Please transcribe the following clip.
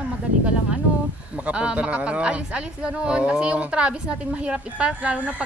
Madali ka lang ano, Makapunta ng ano. Makapag-alis-alis gano'n. Oo. Kasi yung Travis natin mahirap i-park, lalo na pag